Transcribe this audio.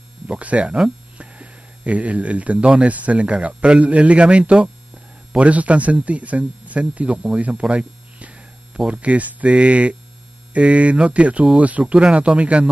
lo que sea, ¿no? El tendón es el encargado. Pero el ligamento, por eso es tan sentido, como dicen por ahí, porque no tiene, su estructura anatómica.